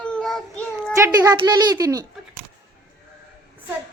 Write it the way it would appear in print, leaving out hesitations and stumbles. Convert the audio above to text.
चड्डी घातलेली आहे तिने.